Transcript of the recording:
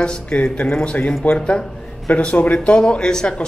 Que tenemos ahí en puerta, pero sobre todo esa